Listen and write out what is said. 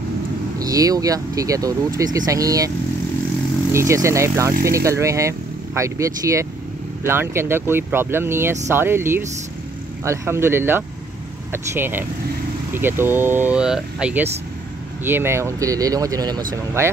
ये हो गया, ठीक है। तो रूट्स भी इसके सही हैं, नीचे से नए प्लांट्स भी निकल रहे हैं, हाइट भी अच्छी है, प्लांट के अंदर कोई प्रॉब्लम नहीं है, सारे लीव्स अल्हम्दुलिल्लाह अच्छे हैं, ठीक है। तो I guess ये मैं उनके लिए ले लूँगा जिन्होंने मुझसे मंगवाया।